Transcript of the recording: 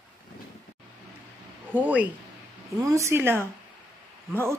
Hoy, ingon sila, mao.